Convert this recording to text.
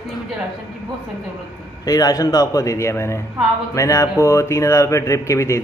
इसलिए मुझे राशन की बहुत सख्त ज़रूरत थी। तो ये राशन तो आपको दे दिया मैंने। हाँ, वो तो मैंने आपको 3000 रुपये ड्रिप के भी दे।